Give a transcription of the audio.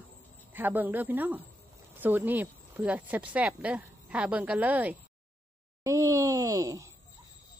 ถ้าเบิ่งเด้อพี่น้อง สูตรนี้เพื่อแซ่บๆ เด้อ ถ้าเบิ่งกันเลย นี่